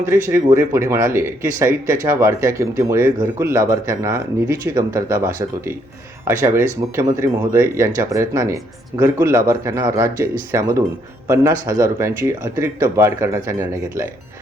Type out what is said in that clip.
मंत्री श्री गोरे पुढे म्हणाले की साहित्याच्या वाढत्या किमतीमुळे घरकुल लाभार्थ्यांना निधीची कमतरता भासत होती. अशा वेळेस मुख्यमंत्री महोदय यांच्या प्रयत्नाने घरकुल लाभार्थ्यांना राज्य हिस्स्यामधून 50,000 रुपयांची अतिरिक्त वाढ करण्याचा निर्णय घेतला आहे.